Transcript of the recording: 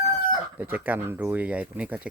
แต่จะกั้นรูใหญ่ๆตรงนี้ก็จะ